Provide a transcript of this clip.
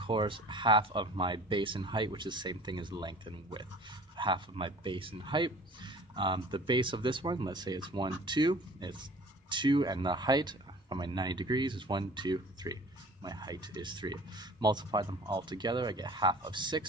Course, half of my base and height, which is the same thing as length and width. Half of my base and height. The base of this one, let's say it's 1, 2. It's 2, and the height from my 90 degrees is 1, 2, 3. My height is 3. Multiply them all together, I get half of 6.